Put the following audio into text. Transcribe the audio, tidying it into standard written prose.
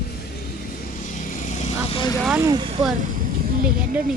આપણે જવાનું ઉપર, એટલે હેડો નહીં.